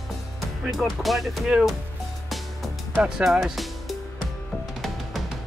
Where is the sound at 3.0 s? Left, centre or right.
Centre.